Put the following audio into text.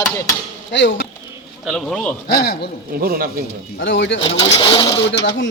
আছে। তাহলে ভরবো? হ্যাঁ হ্যাঁ, বলুন। ভরুন, আপনি ভরুন। আরে ওইটা, হ্যাঁ, ওর মধ্যে ওইটা রাখুন।